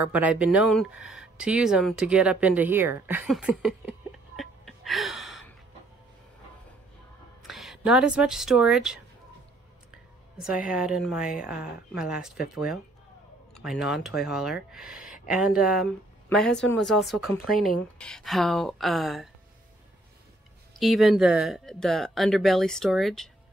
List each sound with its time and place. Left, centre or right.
0.0 s speech: centre
4.4 s gasp: centre
7.4 s speech: centre
10.6 s speech: centre
20.8 s speech: centre